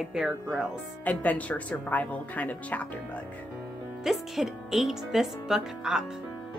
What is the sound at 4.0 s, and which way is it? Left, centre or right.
Speech, centre.